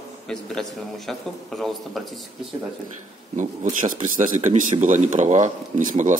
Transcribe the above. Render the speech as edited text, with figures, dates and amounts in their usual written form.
По избирательному участку, пожалуйста, обратитесь к председателю. Ну, вот сейчас председатель комиссии была не права, не смогла.